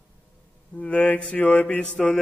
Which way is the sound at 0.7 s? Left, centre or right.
Left.